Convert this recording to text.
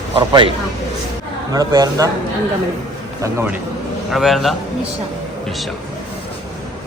ഉറപ്പായി. നിങ്ങളുടെ പേരെന്താ? തങ്കമണി. തങ്കമണി. നിങ്ങളുടെ പേരെന്താ? നിഷ. നിഷ.